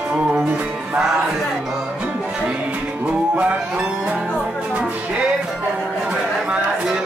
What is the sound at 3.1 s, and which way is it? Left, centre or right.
Music, centre.